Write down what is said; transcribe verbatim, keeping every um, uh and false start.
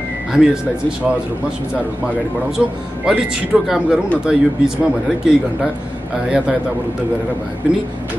हामी यसलाई चाहिँ सहज रूपमा सुचारू रूपमा अगाडि बढाउँछौँ। अलि छिटो काम गरौँ न त यो बिचमा भनेर केही घन्टा यातायात अवरुद्ध गरेर भए पनि।